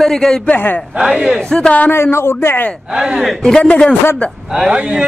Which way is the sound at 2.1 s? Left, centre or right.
Left.